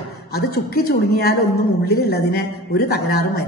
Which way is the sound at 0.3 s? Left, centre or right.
Left.